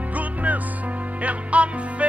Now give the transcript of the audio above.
Goodness and unfair.